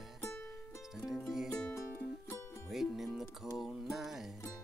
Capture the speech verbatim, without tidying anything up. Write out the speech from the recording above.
Standing here, waiting in the cold night.